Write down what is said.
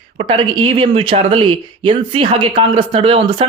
ಒಟ್ಟಾರೆಯಾಗಿ ಇವಿಎಂ ವಿಚಾರದಲ್ಲಿ ಎನ್ಸಿ ಹಾಗೆ ಕಾಂಗ್ರೆಸ್ ನಡುವೆ ಒಂದು ಸಣ್ಣ.